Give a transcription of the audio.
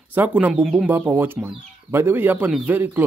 Sasa kuna mbumbumba hapa, watchman. By the way, hapa ni very close.